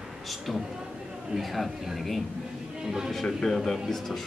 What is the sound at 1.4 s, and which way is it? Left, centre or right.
Speech, centre.